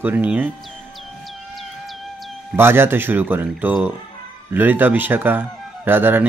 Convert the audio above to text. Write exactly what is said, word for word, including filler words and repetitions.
করে নিয়ে বাজাতে শুরু করেন। তো ললিতা বিশাখা রাধারানী।